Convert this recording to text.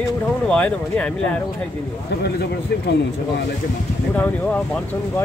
उठाउनु भएन भने हामीले आएर उठाइदिने हो। तपाईँहरूले जबरजस्ती उठाउनुहुन्छ उहाँहरूलाई चाहिँ? उठाउने हो। अब भन्छन्।